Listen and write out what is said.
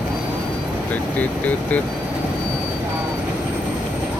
ตึ๊ดตึ๊ดตึ๊ดตึ๊ด